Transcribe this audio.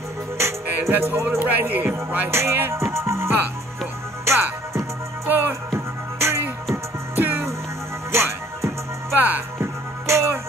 And let's hold it right here. Right hand up. Come on. 5, 4, 3, 2, 1. 5, 4.